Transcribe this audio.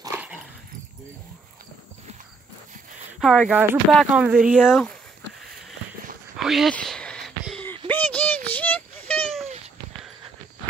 Alright guys, we're back on video with Biggie G.